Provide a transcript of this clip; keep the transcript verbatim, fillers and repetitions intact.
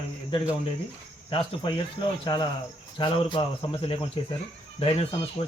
ఎద్దడిగా ఉండేది. Last five ఇయర్స్లో చాలా చాలా వరకు ఆ సమస్య లేకుండా చేశారు. డ్రైనేజ్ సమస్య కూడా.